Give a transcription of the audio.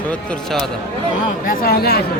70 চাওয়া দাম। হ্যাঁ, বেচা হলে আসে।